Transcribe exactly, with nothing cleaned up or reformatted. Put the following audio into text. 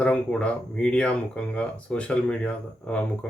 అందరం కూడా మీడియా ముఖంగా, సోషల్ మీడియా ముఖంగా.